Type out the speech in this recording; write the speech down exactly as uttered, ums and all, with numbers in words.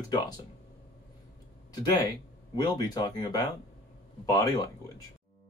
Dawson. Today, we'll be talking about body language.